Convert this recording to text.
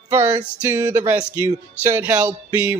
First to the rescue should help be.